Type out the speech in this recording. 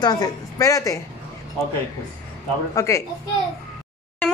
Entonces, espérate. Ok, pues abre. Ok. Es que.